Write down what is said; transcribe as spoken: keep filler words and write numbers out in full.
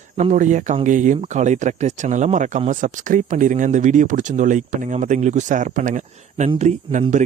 நம்மளுடைய காங்கேயம் காலை டிராக்டர் சேனலை மறக்காமல் சப்ஸ்கிரைப் பண்ணிடுங்க. இந்த வீடியோ பிடிச்சிருந்தோ லைக் பண்ணுங்கள், மற்றவங்களுக்கும் ஷேர் பண்ணுங்கள். நன்றி நண்பர்கள்.